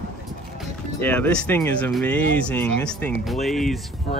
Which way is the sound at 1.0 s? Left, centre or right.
Centre.